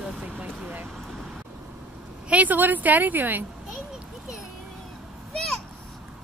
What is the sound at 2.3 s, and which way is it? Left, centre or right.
A woman's voice, right.